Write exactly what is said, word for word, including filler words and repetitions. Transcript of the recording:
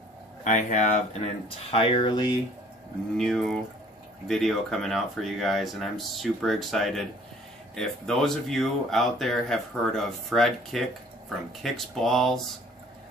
I have an entirely new video coming out for you guys, and I'm super excited. If those of you out there have heard of Fred Kick from Kicks Balls,